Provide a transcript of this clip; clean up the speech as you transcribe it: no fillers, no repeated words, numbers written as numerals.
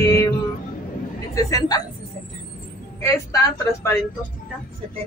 En 60. 60. Esta transparentosita, 70.